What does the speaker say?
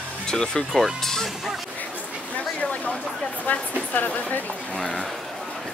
To the food court. Remember, you're like, I'll just get sweats instead of a hoodie. Oh, yeah.